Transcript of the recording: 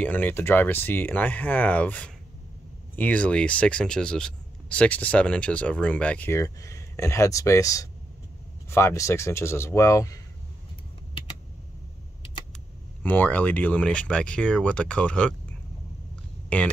Underneath the driver's seat, and I have easily 6 to 7 inches of room back here, and headspace 5 to 6 inches as well. More LED illumination back here with a coat hook and